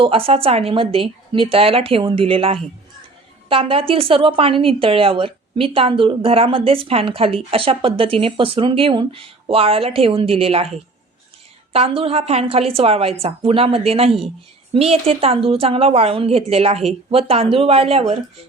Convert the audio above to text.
तो असा चाळणीमध्ये नितळायला ठेवून दिलेला आहे. तांदळातील सर्व पाणी नितळल्यावर मी तांदूळ घरामध्येच फॅनखाली अशा पद्धतीने पसरून घेऊन वाळायला ठेवून दिलेला आहे. तांदूळ हा फॅनखालीच वाळवायचा, उन्हामध्ये नाही. मी येथे तांदूळ चांगला वाळवून घेतलेला आहे व तांदूळ वाळल्यावर.